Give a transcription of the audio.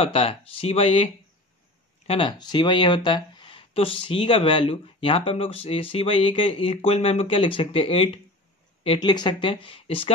होता है, सी बाई ए, है ना, सी बाई ए होता है। तो सी का वैल्यू यहाँ पे हम लोग सी बाई ए के इक्वल में हम लोग क्या लिख सकते हैं, 8 लिख सकते हैं। इसका।